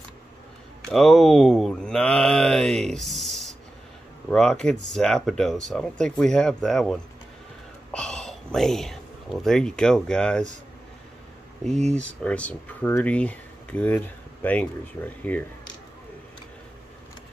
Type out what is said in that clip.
Oh, nice. Rocket Zapdos. I don't think we have that one. Oh, man. Well, there you go, guys. These are some pretty good bangers right here.